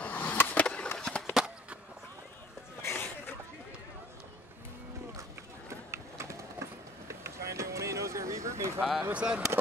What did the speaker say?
Trying to do 180 nose grind revert, maybe from the other side.